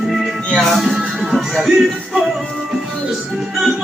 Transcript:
นี่ครับ